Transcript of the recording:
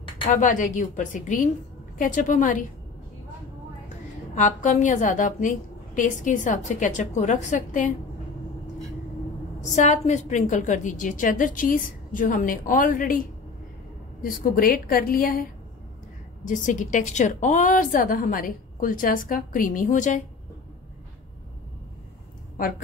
अब आ जाएगी ऊपर से ग्रीन केचप हमारी। आप कम या ज़्यादा अपने टेस्ट के हिसाब से केचप को रख सकते हैं। साथ में स्प्रिंकल कर दीजिए चेडर चीज़ जो हमने ऑलरेडी जिसको ग्रेट कर लिया है, जिससे कि टेक्सचर और ज़्यादा हमारे कुलचास का क्रीमी हो जाए। और